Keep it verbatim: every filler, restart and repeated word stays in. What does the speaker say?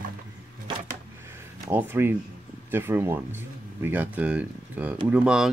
All three different ones. We got the, the Unimog.